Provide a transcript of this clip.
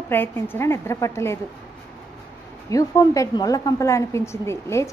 ప్రయత్నించినా నిద్రపట్టలేదు. యూఫోమ్ బెడ్ ముళ్ళకంపలా అనిపించింది. లేచి.